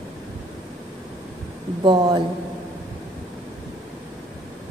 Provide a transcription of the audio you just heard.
Ball.